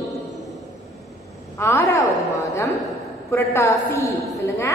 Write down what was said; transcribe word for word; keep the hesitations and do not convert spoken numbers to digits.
ஆறாவது மாதம் புரட்டாசி. சொல்லுங்க.